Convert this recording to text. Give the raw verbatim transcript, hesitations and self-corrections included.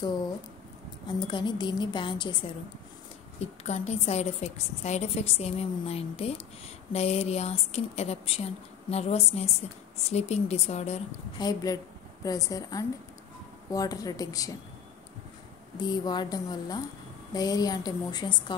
So అందుకని దీన్ని ban చేశారు. It contain side effects. Side effects ఏమేమి ఉన్నాయంటే diarrhoea, skin eruption, nervousness, sleeping disorder, high blood pressure and water retention. ఇది వాడడం వల్ల డయేరియా అంటే మోషన్స్.